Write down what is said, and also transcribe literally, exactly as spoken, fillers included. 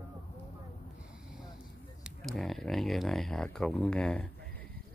Mấy người này họ cũng.